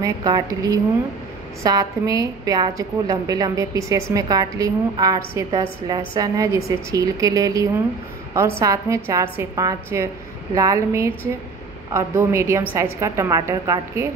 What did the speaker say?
मैं काट ली हूँ। साथ में प्याज को लंबे लंबे पीसेस में काट ली हूँ। 8 से 10 लहसुन है जिसे छील के ले ली हूँ और साथ में 4 से 5 लाल मिर्च और 2 मीडियम साइज का टमाटर काट के।